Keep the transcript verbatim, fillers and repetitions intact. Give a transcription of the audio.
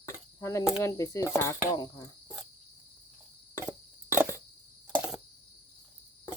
ถ้าเรามีเงินไปซื้อขากล้องค่ะ